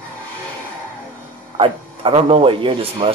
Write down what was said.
I don't know what year this must.